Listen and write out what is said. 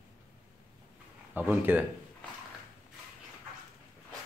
أظن كذا.